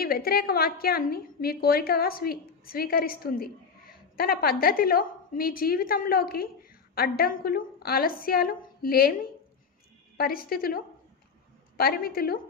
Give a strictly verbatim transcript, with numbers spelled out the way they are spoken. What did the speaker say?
వ్యతిరేక వాక్యాన్ని మీ కోరికగా స్వీ స్వీకరిస్తుంది. తన పద్ధతిలో మీ జీవితంలోకి అడ్డంకులు, ఆలస్యాలు, లేమి, పరిస్థితులు, పరిమితులు.